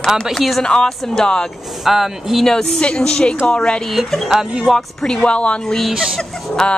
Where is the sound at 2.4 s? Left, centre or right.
Centre.